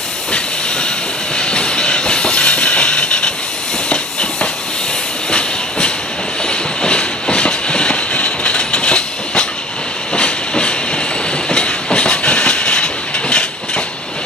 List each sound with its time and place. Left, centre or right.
0.3 s train: centre
10.1 s hiss: centre
11.4 s train: centre